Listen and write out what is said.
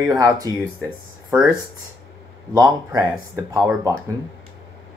You how to use this. First, long press the power button.